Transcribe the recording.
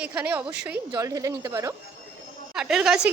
এখানে অবশ্যই জল ঢেলে নিতে পারো। ঘাটের কাছে।